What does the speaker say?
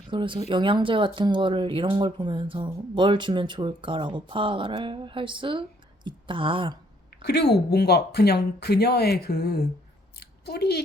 그래서 영양제 같은 거를 이런 걸 보면서 뭘 주면 좋을까라고 파악을 할 수 있다. 그리고 뭔가 그냥 그녀의 그 뿌리.